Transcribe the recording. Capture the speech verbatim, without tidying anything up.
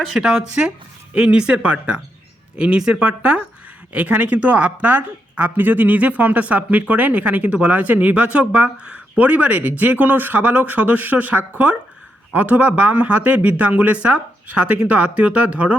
সেটা হচ্ছে এই নিচের পার্টটা। এই নিচের পার্টটা এখানে কিন্তু আপনার, আপনি যদি নিজে ফর্মটা সাবমিট করেন, এখানে কিন্তু বলা হয়েছে নির্বাচক বা পরিবারের যে কোনো সাবালক সদস্য স্বাক্ষর অথবা বাম হাতের বৃদ্ধাঙ্গুলের ছাপ, সাথে কিন্তু আত্মীয়তার ধরন।